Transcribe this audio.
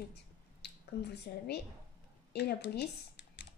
Comme vous savez, et la police.